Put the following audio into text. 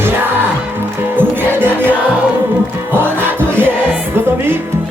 Ja uwielbiam ją, ona tu jest. Gotowi?